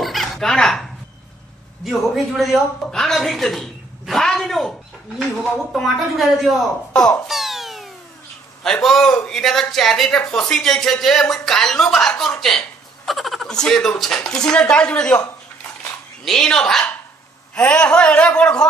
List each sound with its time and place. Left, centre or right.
0.0 s a sound: centre
1.9 s a woman's voice: centre
6.9 s speech: centre
7.2 s cat: centre
8.8 s a woman's voice: centre
16.3 s speech: centre